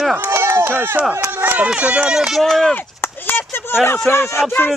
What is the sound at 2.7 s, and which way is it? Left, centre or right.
Chop, left.